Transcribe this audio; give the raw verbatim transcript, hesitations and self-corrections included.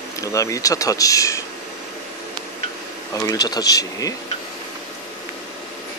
그 다음에 이 차 터치. 아, 일 차 터치.